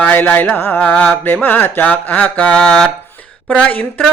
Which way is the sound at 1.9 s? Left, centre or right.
Centre.